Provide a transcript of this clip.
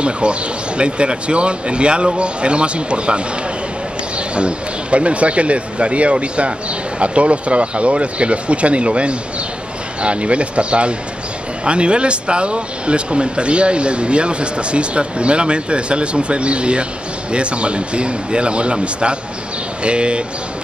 Mejor. La interacción, el diálogo es lo más importante. ¿Cuál mensaje les daría ahorita a todos los trabajadores que lo escuchan y lo ven a nivel estatal? A nivel estado les comentaría y les diría a los estacistas, primeramente desearles un feliz día, Día de San Valentín, Día del Amor y la Amistad.